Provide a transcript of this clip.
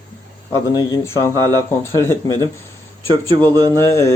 Adını yine şu an hala kontrol etmedim. Çöpçü balığını.